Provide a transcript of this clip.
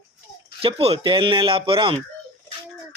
చెప్పు. తేలినీలాపురం.